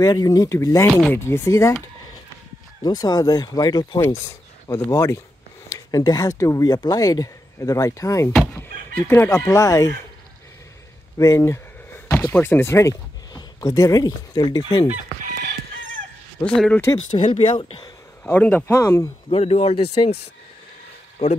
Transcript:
Where you need to be landing it, you see that? Those are the vital points of the body, and they have to be applied at the right time. You cannot apply when the person is ready, because they're ready, they'll defend. Those are little tips to help you out. Out in the farm, you got to do all these things. Got to